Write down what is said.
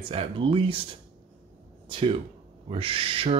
It's at least two. We're sure.